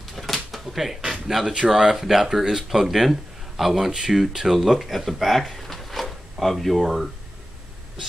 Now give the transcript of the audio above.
Okay, now that your RF adapter is plugged in, I want you to look at the back of your